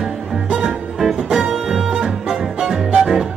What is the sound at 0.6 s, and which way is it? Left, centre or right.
Music, centre.